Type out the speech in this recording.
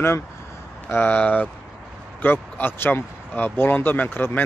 Köp akçam bolanda men.